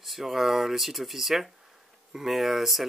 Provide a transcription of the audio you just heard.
Sur le site officiel. Mais celle